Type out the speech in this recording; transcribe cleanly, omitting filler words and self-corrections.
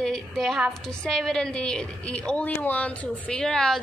They have to save it, and the only ones who figure out.